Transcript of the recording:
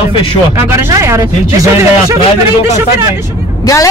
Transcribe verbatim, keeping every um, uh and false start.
Fechou. Agora já era. Se ele tiver deixa eu ver, deixa eu ver, peraí, deixa eu virar, deixa eu virar. Galera,